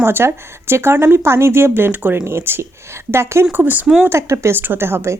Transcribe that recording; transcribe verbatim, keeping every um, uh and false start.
মজার, যে কারণে আমি পানি দিয়ে ব্লেন্ড করে নিয়েছি। দেখেন, খুব স্মুথ একটা পেস্ট হতে হবে।